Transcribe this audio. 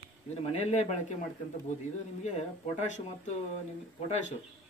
ಇದನ್ನು ಮನೆಯಲ್ಲೇ ಬಳಕೆ ಮಾಡ್ಕೊಂಥ ಬೂದಿ. ಇದು ನಿಮಗೆ ಪೊಟ್ಯಾಶು ಮತ್ತು ನಿಮಗೆ ಪೊಟ್ಯಾಶು.